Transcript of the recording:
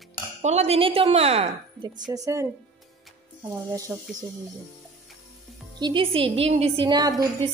কলা দিনেই তো মা, দেখছেন আমার মেয়ে সব কিছু বুঝে। কি দিছি? ডিম দিছি না দুধ দিছি?